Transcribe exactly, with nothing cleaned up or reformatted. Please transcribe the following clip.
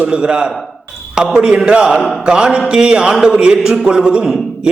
சொல்லுகிறார். அப்படி என்றால் காணிக்கையை ஆண்டவர் ஏற்றுக்கொள்வதும்.